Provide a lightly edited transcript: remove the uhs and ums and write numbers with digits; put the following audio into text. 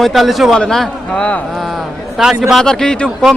45ও বলে না? হ্যাঁ। তা আজকে বাজার কি একটু কম?